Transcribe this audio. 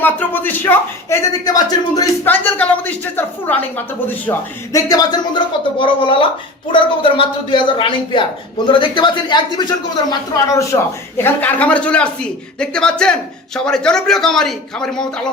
মাত্র 2500। এই যে দেখতে পাচ্ছেন বন্ধুরা, স্প্যাঞ্জেল কালার মধ্যে stretcher full running মাত্র 2500। দেখতে পাচ্ছেন বন্ধুরা কত বড় বলালা পুরার কবুতর মাত্র 2000 রানিং পেয়ার। বন্ধুরা দেখতে পাচ্ছেন এক্সিবিশন কবুতর মাত্র 1800। এখানে কার খামারে চলে আসছি, দেখতে পাচ্ছেন সবার জনপ্রিয় খামারি, খামারি মোহাম্মদ আলম।